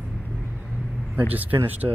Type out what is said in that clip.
I just finished